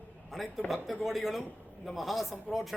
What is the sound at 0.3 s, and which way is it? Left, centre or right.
A man's voice, centre.